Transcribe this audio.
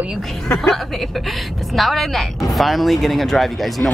You cannot leave. That's not what I meant. I'm finally getting a drive, you guys. You know